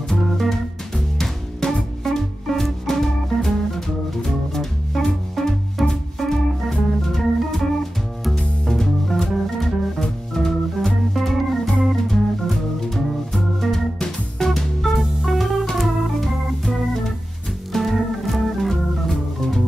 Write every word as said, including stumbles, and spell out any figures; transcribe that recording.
(no speech)